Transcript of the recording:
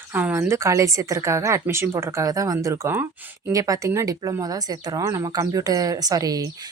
அவன் வந்து college சேர்த்துறக்காக admission போடுறதுக்காக தான் வந்திருக்கோம். இங்கே பார்த்திங்கன்னா டிப்ளமோ தான் சேர்த்துறோம். நம்ம கம்ப்யூட்டர் சாரி.